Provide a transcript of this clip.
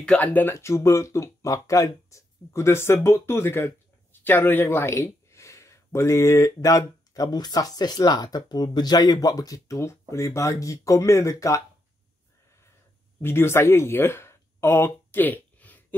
Jika anda nak cuba untuk makan guna serbuk tu dengan cara yang lain, boleh dan kamu sukses lah ataupun berjaya buat begitu, boleh bagi komen dekat video saya ya. Okey.